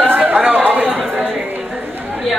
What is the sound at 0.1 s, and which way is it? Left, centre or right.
Chatter, right.